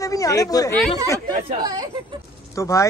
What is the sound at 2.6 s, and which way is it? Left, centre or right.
Speech, centre.